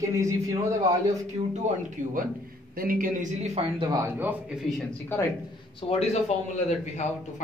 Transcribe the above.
If you know the value of Q2 and Q1, then you can easily find the value of efficiency, correct? So what is the formula that we have to find?